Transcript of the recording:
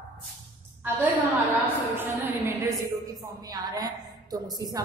अगर हमारा solution reminder zero की फॉर्म में आ रहा है तो हम उसी हिसाब।